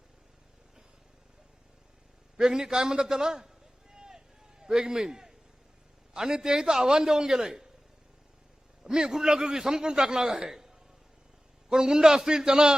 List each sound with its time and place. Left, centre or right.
2.4 s a man's voice: right
3.9 s vehicle: right
4.6 s a man's voice: right
8.8 s a man's voice: right